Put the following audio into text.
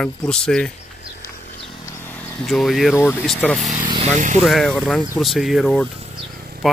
रंगपुर से जो ये रोड इस तरफ रंगपुर है और रंगपुर से ये रोड।